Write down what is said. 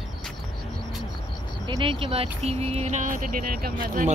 Dinner के बाद सी view ना हो तो डिनर का मजा।